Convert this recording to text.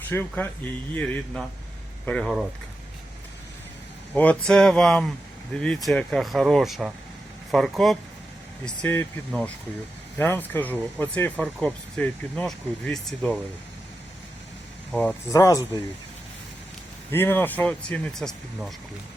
Обшивка і її рідна перегородка. Оце вам, дивіться, яка хороша фаркоп із цією підножкою. Я вам скажу, оцей фаркоп з цією підножкою 200 доларів. От, зразу дають. Іменно що ціниться з підножкою.